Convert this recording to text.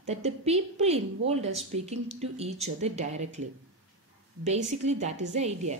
that the people involved are speaking to each other directly. Basically, that is the idea.